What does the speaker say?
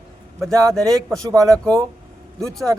બધા દરેક પશુપાલકો દૂધ.